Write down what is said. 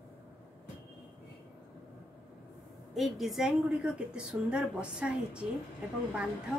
ଏଇ ଡିଜାଇନ୍ ଗୁଡ଼ିକ କେତେ ସୁନ୍ଦର ବସା ହେଇଛି ଏବଂ ବାନ୍ଧ।